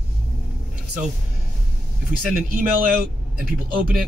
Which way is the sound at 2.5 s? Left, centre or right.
Right.